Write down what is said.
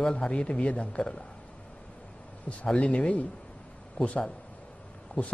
හරියට වියදම් කරලා. ඒ සල්ලි නෙවෙයි, කුසල්.